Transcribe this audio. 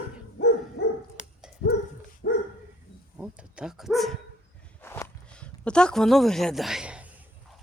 От отак оце. Отак воно виглядає.